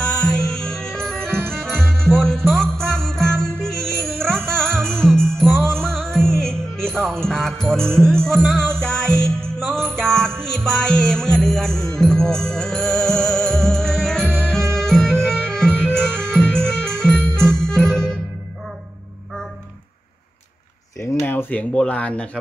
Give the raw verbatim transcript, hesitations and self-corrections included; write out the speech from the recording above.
ฝนตกพรำพรำพี่ยิ่งระกำมองไม่พี่ต้องตากฝนทนหนาวใจน้องจากพี่ไปเมื่อเดือนหกเออ เสียงแนวเสียงโบราณนะครับ